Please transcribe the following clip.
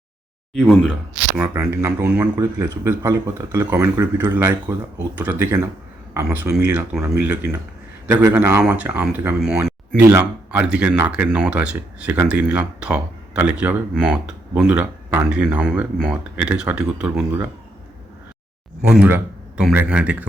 কি বন্ধুরা, তোমরা প্রাণীটির নামটা অনুমান করে ফেলেছো, বেশ ভালো কথা। তাহলে কমেন্ট করে ভিডিওটা লাইক করে দাও, উত্তরটা দেখে নাও, আমার সঙ্গে মিলিয়ে নাও তোমরা মিললো কি না। দেখো এখানে আম আছে, আম থেকে আমি ম নিলাম, আর এদিকে নাকের নথ আছে, সেখান থেকে নিলাম থ, তাহলে কী হবে? মথ। বন্ধুরা, প্রাণীটির নাম হবে মথ, এটাই সঠিক উত্তর বন্ধুরা। বন্ধুরা, তোমরা এখানে দেখতে